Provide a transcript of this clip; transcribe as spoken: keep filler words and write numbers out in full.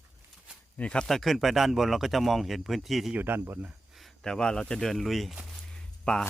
นี่ครับถ้าขึ้นไปด้านบนเราก็จะมองเห็นพื้นที่ที่อยู่ด้านบนนะแต่ว่าเราจะเดินลุย ป่า